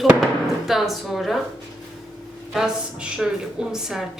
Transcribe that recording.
Topladıktan sonra biraz şöyle un serp.